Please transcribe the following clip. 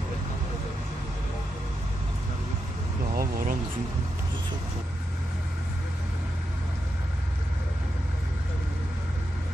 Ya abi oranın uzun. Çok.